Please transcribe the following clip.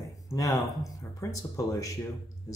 Now, our principal issue is